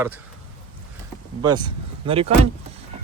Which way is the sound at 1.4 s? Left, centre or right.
Centre.